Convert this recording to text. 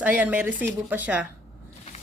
Ayan, may resibo pa siya.